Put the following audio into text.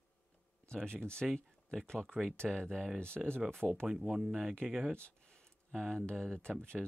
So as you can see, the clock rate there is about 4.1 gigahertz, and the temperature